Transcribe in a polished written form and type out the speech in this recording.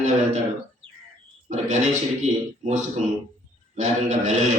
వెళ్తాడు. మరి గణేశుడికి మూషికము వేగంగా వెళ్ళలేడు.